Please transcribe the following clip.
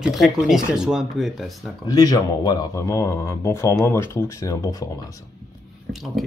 Tu préconises qu'elle soit un peu épaisse, d'accord. Légèrement, voilà, vraiment un bon format. Moi, je trouve que c'est un bon format, ça. Ok.